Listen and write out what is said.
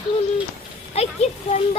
কি সুন্দর।